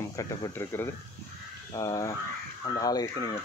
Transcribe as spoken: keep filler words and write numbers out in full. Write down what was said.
கட்டப்பட்டிருக்கிறது. அந்த ஆலயத்தை நீங்கள்.